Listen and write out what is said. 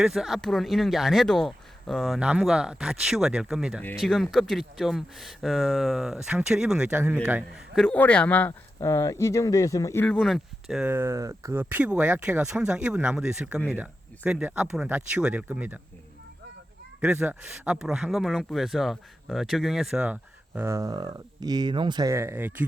그래서 앞으로는 이런 게 안 해도 나무가 다 치유가 될 겁니다. 예. 지금 껍질이 좀 상처를 입은 거 있지 않습니까? 예. 그리고 올해 아마 이 정도에서 뭐 일부는 그 피부가 약해가 손상 입은 나무도 있을 겁니다. 예, 있어요. 그런데 앞으로는 다 치유가 될 겁니다. 그래서 앞으로 황금알 농법에서 적용해서 이 농사의